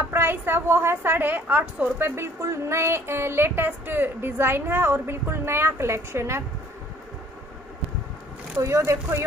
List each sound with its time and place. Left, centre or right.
0.1 s a woman's voice: right
8.6 s a woman's voice: right